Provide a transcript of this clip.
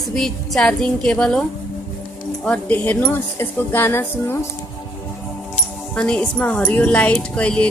USB charging cable हो। और हेर्नुहोस्, यसको गाना सुन्नुहोस्। अनि यसमा हरियो लाइट कहिले।